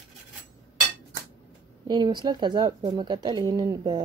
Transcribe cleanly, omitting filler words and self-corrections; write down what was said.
ይህን ይመስላል። ከዛ በመቀጠል ይህንን።